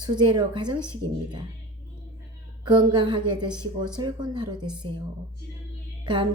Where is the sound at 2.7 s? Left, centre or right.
Centre.